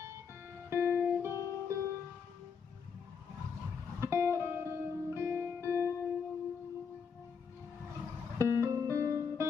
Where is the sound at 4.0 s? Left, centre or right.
Right.